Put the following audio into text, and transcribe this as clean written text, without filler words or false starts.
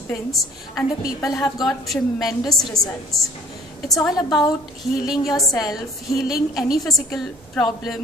Bins, and the people have got tremendous results. It's all about healing yourself, healing any physical problem.